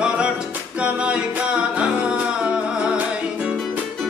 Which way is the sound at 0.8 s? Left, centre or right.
Centre.